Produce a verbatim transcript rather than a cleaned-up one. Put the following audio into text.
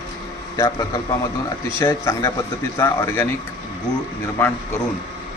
त्या प्रकल्पामधून अतिशय चांगल्या पद्धतीचा ऑर्गॅनिक गूळ निर्माण करून.